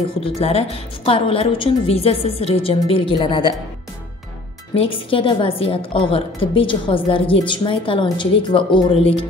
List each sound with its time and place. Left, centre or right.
0.4 s a woman's voice: left
4.7 s a woman's voice: left